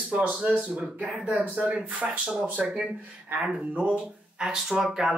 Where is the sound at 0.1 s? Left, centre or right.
Right.